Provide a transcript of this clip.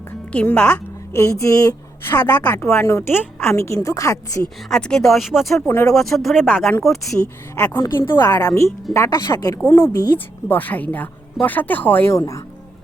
কিংবা এই যে সাদা কাটোয়া নোটে আমি কিন্তু খাচ্ছি। আজকে 10 বছর 15 বছর ধরে বাগান করছি, এখন কিন্তু আর আমি ডাঁটা শাকের কোনো বীজ বসাই না, বসাতে হয়ও না।